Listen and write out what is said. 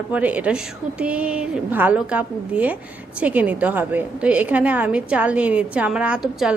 তারপরে এটা সুতির ভালো কাপড় দিয়ে ছেঁকে নিতে হবে। তো এখানে আমি চাল নিয়ে নিচ্ছি, আমার আতপ চাল।